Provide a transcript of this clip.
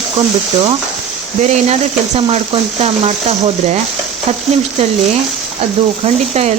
ಇಟ್ಕೊಂಡ್ಬಿಟ್ಟು ಬೇರೆ ಏನಾದರೂ ಕೆಲಸ ಮಾಡ್ಕೊತ ಮಾಡ್ತಾ ಹೋದರೆ 10 ನಿಮಿಷದಲ್ಲಿ ಅದು ಖಂಡಿತ.